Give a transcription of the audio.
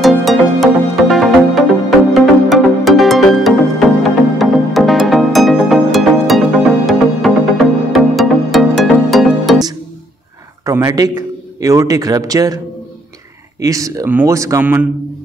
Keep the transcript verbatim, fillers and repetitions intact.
Traumatic aortic rupture is most common.